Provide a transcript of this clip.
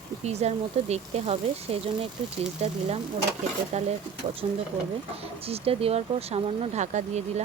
পিৎজার মতো দেখতে হবে, সেই জন্য একটু চিজটা দিলাম, ওরা খেতে তাহলে পছন্দ করবে। চিজটা দেওয়ার পর সামান্য ঢাকা দিয়ে দিলাম।